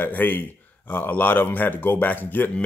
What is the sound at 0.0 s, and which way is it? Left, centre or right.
Speech, left.